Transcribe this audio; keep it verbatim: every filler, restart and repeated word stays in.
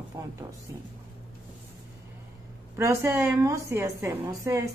punto cinco. Procedemos y hacemos esto.